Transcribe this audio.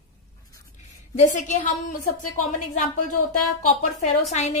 जैसे कि हम सबसे कॉमन एग्जांपल जो होता है कॉपर फेरोसाइनाइड।